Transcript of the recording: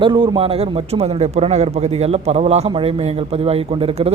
கடலூர் மாநகர் மற்றும் அதனுடைய புறநகர் பகுதிகளில் பரவலாக மழை மேகங்கள் பதிவாகி கொண்டிருக்கிறது.